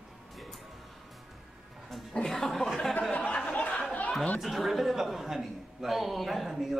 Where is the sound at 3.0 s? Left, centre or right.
Left.